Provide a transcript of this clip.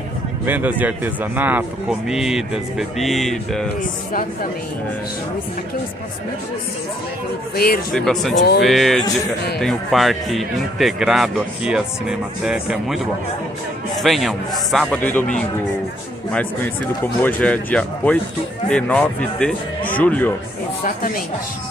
Vendas de artesanato, comidas, bebidas. Exatamente. Aqui é um espaço muito gostoso, né? Tem um verde. Tem bastante verde, tem o parque integrado aqui à Cinemateca, é muito bom. Venham, sábado e domingo, mais conhecido como hoje é dia 8 e 9 de julho. Exatamente.